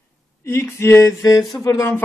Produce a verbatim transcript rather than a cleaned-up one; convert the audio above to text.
X, Y, Z sıfırdan